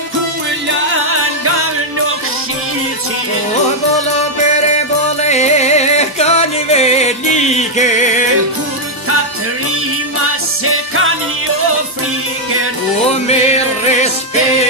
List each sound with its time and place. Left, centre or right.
4.5 s music: centre
10.6 s music: right
13.3 s music: centre